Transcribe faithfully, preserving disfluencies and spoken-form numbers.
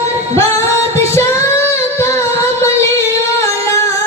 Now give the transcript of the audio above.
বাদশাহ কামলিওয়ালা।